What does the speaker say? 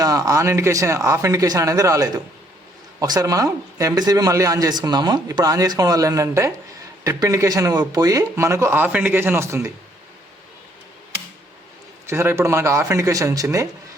On indication, off indication అనేది రాలేదు. ఒకసారి మనం ఎంపీసీబీ మళ్ళీ ఆన్ చేసుకుందాము. ఇప్పుడు ఆన్ చేసుకోవడం వల్ల ఏంటంటే ట్రిప్ ఇండికేషన్ పోయి మనకు ఆఫ్ ఇండికేషన్ వస్తుంది. చూసారా, ఇప్పుడు మనకు ఆఫ్ ఇండికేషన్ వచ్చింది.